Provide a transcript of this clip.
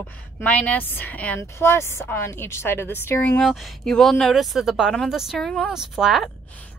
Minus and plus on each side of the steering wheel. You will notice that the bottom of the steering wheel is flat.